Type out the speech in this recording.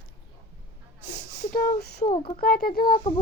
Тут что, какая-то драка.